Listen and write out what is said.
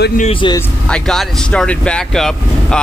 Good news is I got it started back up.